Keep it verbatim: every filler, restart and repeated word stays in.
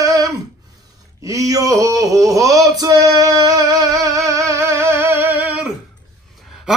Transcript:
יוצר.